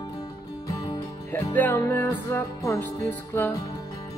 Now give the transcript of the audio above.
Head down as I punch this clock.